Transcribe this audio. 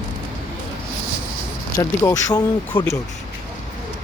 চারদিকে অসংখ্য।